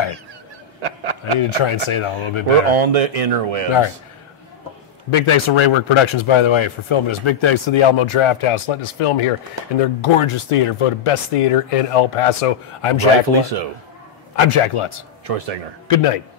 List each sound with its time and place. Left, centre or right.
0.8 s a man's voice: right
1.6 s speech: left
2.7 s speech: right
5.1 s speech: left
13.4 s a man's voice: right
14.3 s speech: left
15.2 s a man's voice: right
15.9 s speech: left